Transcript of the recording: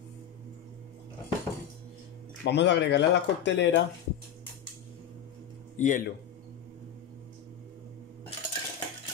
Vamos a agregarle a la coctelera hielo.